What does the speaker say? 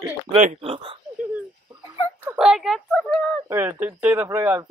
Like, I got the frog. Okay, take the frog out.